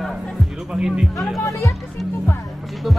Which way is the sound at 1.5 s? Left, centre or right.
Left.